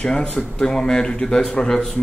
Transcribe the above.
Anos, você tem uma média de 10 projetos.